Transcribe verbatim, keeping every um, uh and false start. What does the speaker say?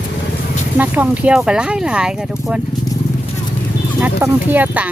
นักท่องเที่ยวก็หลายหลายๆค่ะทุกคน นักท่องเที่ยวต่าง